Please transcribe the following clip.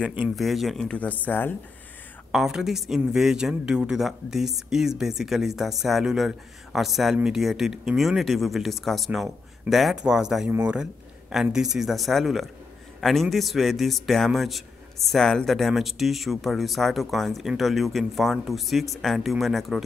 Invasion into the cell. After this invasion, due to the, this is basically the cellular or cell mediated immunity we will discuss now. That was the humoral and this is the cellular. And in this way, this damaged cell, the damaged tissue produce cytokines, interleukin 1 to 6 and tumor necrotic.